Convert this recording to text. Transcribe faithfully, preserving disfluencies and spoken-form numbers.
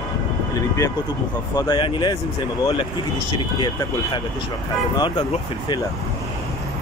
اللي بتبيع كتب مخفضة. يعني لازم زي ما بقول لك تيجي تشتري كتاب، تاكل حاجة، تشرب حاجة. النهارده نروح فلفله.